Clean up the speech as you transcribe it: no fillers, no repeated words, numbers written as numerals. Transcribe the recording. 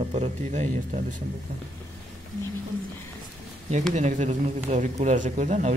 Parótida y está desembocando. Y aquí tiene que ser los músculos auriculares, ¿recuerdan?